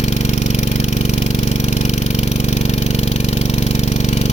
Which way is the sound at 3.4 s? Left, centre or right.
Left.